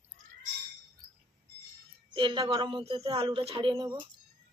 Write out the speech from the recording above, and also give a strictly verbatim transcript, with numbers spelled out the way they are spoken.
তেলটা গরম হতে হতে আলুটা ছাড়িয়ে নেব।